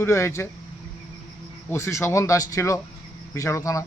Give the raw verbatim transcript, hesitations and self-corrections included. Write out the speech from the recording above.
চুরি হয়েছে। ওসি শোভন দাস ছিল বিশাল থানা।